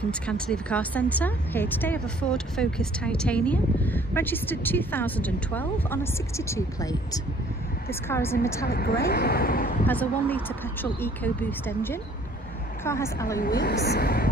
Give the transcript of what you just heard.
Welcome to Cantilever Car Centre. Here today I have a Ford Focus Titanium, registered 2012 on a 62 plate. This car is in metallic grey, has a 1 litre petrol EcoBoost engine. The car has alloy wheels.